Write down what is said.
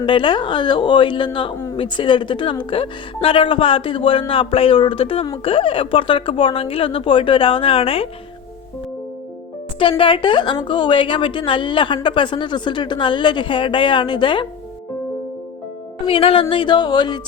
അത് ഓയിലൊന്ന് മിക്സ് ചെയ്തെടുത്തിട്ട് നമുക്ക് നരയുള്ള ഭാഗത്ത് ഇതുപോലെ ഒന്ന് അപ്ലൈ ചെയ്ത് കൊടുത്തിട്ട് നമുക്ക് പുറത്തൊക്കെ പോകണമെങ്കിൽ ഒന്ന് പോയിട്ട് വരാവുന്നതാണ്. ഇൻസ്റ്റൻ്റായിട്ട് നമുക്ക് ഉപയോഗിക്കാൻ പറ്റിയ നല്ല 100% റിസൾട്ട് കിട്ടുന്ന നല്ലൊരു ഹെയർ ഡൈ ആണിത്. വീണാലൊന്നും ഇത് ഒലിച്ച്.